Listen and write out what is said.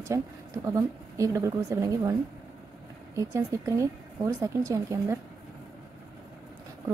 चैन। तो अब हम एक डबल क्रोशिया बनाएंगे, 1, एक चैन स्किप करेंगे और सेकंड चैन के अंदर।